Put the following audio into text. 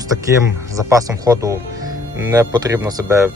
З таким запасом ходу не потрібно себе.